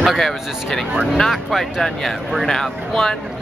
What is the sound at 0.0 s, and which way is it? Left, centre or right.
Speech, centre.